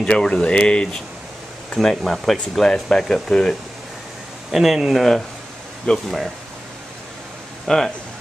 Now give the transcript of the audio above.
Over to the edge, connect my plexiglass back up to it, and then go from there. Alright.